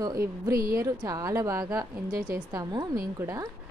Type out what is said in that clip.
So every year చాలా బాగా enjoy చేస్తాము మేము కూడా.